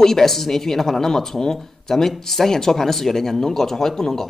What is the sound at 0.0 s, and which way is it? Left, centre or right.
Speech, centre.